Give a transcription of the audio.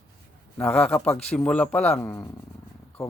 Nakakapagsimula pa lang.